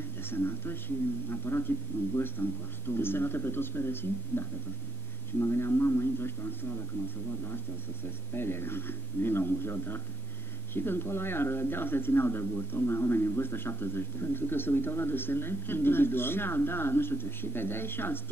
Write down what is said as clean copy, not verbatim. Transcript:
Desenată și apărea tip în vârstă, în costum. Desenată pe toți pereții? Da, pe toți pereții. Și mă gândeam, mamă, intră ăștia în sală, când o să vadă astea, o să se sperie, vin la un muzeu de artă. Și când colo aia râdeau, se țineau de burtă, oameni în vârstă, 70 de ani. Pentru că se uitau la desene individual. Plăcea, da, nu știu ce. Și vedeai și alți.